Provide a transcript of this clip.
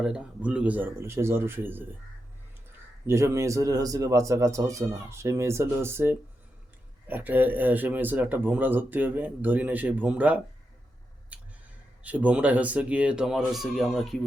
না, ভুল্লুকে জ্বর বলে, সে জ্বরও সেরে যাবে। যেসব মেয়ে ছেলের হচ্ছে গিয়ে বাচ্চা কাচ্চা হচ্ছে না, সেই মেয়ে ছেলে হচ্ছে একটা, সে মেয়ে ছেলে একটা ভোমরা ধরতে হবে, ধরি নিয়ে সেই ভোমরাই হচ্ছে গিয়ে তোমার হচ্ছে গিয়ে আমরা কী।